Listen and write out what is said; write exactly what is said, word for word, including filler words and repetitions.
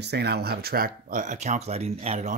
Saying I don't have a track uh, account 'cause I didn't add it on.